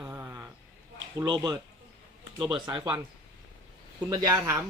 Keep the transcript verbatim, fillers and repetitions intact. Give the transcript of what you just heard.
คุณโรเบิร์ต โรเบิร์ตสายควัน คุณปัญญาถาม